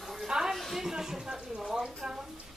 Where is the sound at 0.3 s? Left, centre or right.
Right.